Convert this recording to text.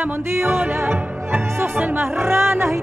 Mondiola, sos el más rana y